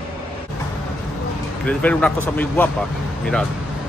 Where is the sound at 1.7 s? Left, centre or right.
Centre.